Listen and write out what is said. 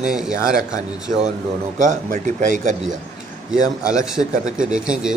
यहाँ रखा नीचे और उन दोनों का मल्टीप्लाई कर दिया। ये हम अलग से करके देखेंगे।